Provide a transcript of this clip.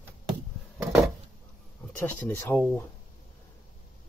I'm testing this whole